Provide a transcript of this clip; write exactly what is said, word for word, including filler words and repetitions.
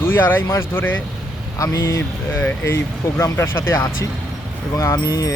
দুই আড়াই মাস ধরে আমি এই প্রোগ্রামটার সাথে আছি এবং আমি।